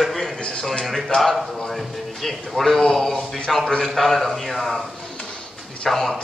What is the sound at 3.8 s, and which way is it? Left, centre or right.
Speech, centre.